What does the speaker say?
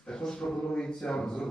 Також пропонується.